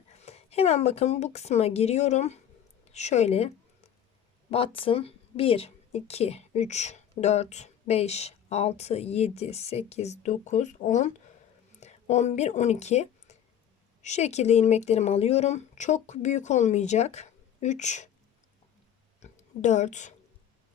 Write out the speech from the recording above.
Hemen bakın bu kısma giriyorum. Şöyle battım. 1, 2, 3, 4, 5, 6, 7, 8, 9, 10, 11, 12. Şu şekilde ilmeklerimi alıyorum. Çok büyük olmayacak. 3, 4,